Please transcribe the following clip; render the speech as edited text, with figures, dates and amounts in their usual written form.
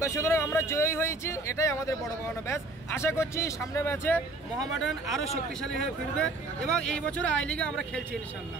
সুতরাং আমরা জয়ী হয়েছি, এটাই আমাদের বড় পাওনা। ব্যাস, আশা করছি সামনে ম্যাচে মোহামেডান আরও শক্তিশালী হয়ে ফিরবে এবং এই বছর আই লিগে আমরা খেলছি ইনশাল্লাহ।